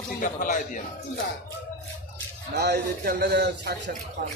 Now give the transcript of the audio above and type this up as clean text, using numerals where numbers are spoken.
ফালাই দিয়ে না, এই যে তেলটা শাক শাক।